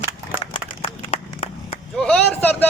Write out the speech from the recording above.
Johar Sardar.